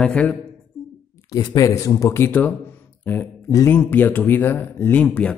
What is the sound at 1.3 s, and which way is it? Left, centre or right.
Speech, left.